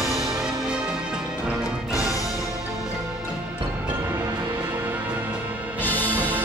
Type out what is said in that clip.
(no speech)